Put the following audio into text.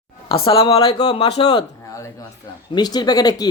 আসসালামু আলাইকুম মাসুদ। হ্যাঁ, ওয়ালাইকুম আসসালাম। মিষ্টির প্যাকেটে কি?